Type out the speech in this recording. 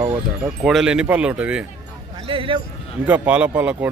అవతాట. కోడలు ఎన్ని పళ్ళు ఉంటాయి? ఇంకా పాల పాల.